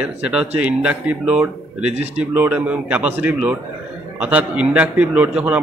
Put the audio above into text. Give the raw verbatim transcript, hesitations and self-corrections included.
সেটা হচ্ছে inductive load, resistive load এবং ক্যাপাসিটিভ লোড। অর্থাৎ ইন্ডাকটিভ লোড যখন।